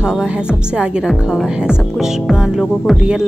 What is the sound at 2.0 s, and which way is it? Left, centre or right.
Music, centre.